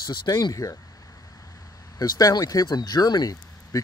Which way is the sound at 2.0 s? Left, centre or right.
Left.